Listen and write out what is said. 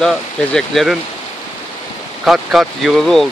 Tezeklerin kat kat yığılı olduğu.